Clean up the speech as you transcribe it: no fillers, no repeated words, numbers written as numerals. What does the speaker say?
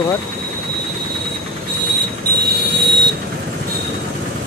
Hết.